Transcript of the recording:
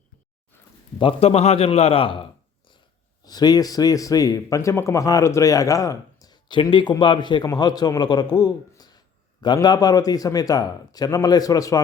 భక్త మహాజనులారా, శ్రీ శ్రీ శ్రీ పంచముఖ మహారుద్రయాగ చండీ కుంభాభిషేక మహోత్సవముల కొరకు గంగాపార్వతీ సమేత చెన్నమల్లేశ్వర స్వామి.